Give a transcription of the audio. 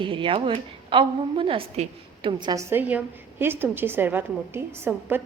धैर्यावर अवलंबून असते. तुमचा संयम हीच तुमची सर्वात मोठी संपत्ती.